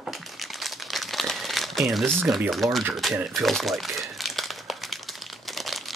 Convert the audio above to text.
And this is going to be a larger tin, it feels like.